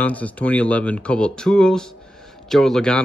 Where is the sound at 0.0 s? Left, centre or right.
Centre.